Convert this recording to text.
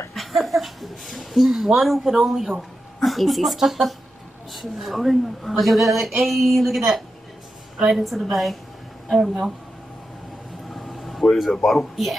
One could only hope. Easy. Look at that. Like, hey, look at that. Right into the bag. There we go. What is it, a bottle? Yeah.